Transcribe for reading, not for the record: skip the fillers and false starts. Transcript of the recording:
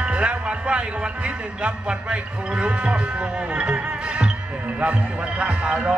และวันไหว้ก็วันที่1ครับวันไหว้ครูหรือครอบครู ครับที่วัดท่าการอ